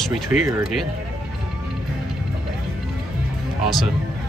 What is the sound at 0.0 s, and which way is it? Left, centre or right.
Speech, centre.